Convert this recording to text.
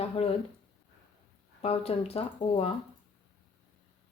हळद, पाव चमचा ओवा.